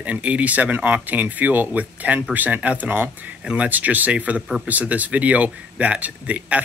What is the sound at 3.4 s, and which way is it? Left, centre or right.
Speech, centre.